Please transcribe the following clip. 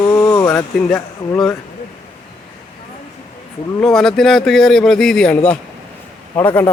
വനത്തിന്റെ നമ്മൾ ഫുള്ള് വനത്തിനകത്ത് കയറിയ പ്രതീതിയാണ്. ഇതാ അവിടെ കണ്ട.